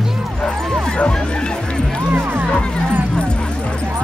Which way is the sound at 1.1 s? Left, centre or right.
Left.